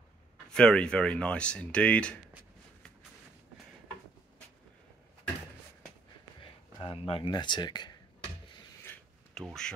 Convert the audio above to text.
Very, very nice indeed. And magnetic door shut.